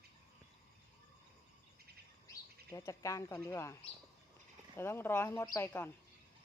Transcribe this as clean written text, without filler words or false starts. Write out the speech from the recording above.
เดี๋ยวจัดการก่อนดีกว่า แต่ต้องรอให้มดไปก่อน